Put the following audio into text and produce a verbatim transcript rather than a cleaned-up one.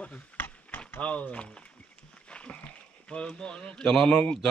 Cho nó nó.